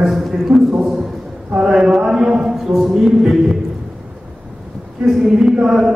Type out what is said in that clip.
De cursos para el año 2020. ¿Qué significa?